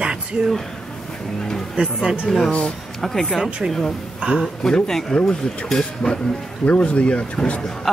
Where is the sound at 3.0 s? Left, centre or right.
Centre.